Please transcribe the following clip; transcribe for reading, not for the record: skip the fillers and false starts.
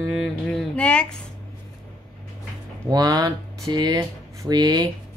Next. 1, 2, 3.